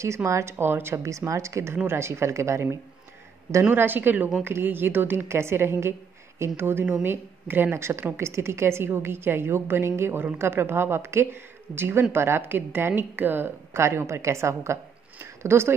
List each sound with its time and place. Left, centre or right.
0.0 s speech: right
3.6 s a woman's voice: right